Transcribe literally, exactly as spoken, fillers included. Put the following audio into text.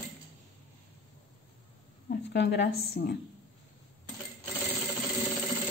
Vai ficar uma gracinha.